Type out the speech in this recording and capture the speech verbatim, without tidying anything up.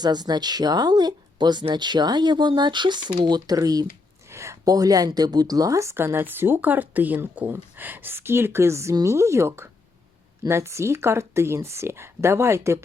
Зазначали, позначає вона число три. Погляньте, будь ласка, на цю картинку. Скільки змійок на цій картинці? Давайте.